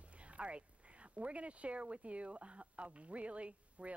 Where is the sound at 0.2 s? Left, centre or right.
Right.